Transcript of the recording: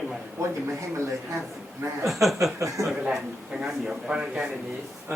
ว่าจะไม่ให้มันเลย50หน้า ไม่เป็นไรถ้างั้นเดี๋ยวก็แก้ในนี้